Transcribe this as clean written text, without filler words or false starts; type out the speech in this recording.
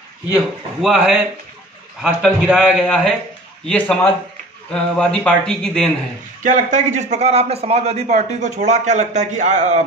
ये हुआ है, हॉस्टल गिराया गया है, ये समाजवादी पार्टी की देन है। क्या लगता है कि जिस प्रकार आपने समाजवादी पार्टी को छोड़ा, क्या लगता है कि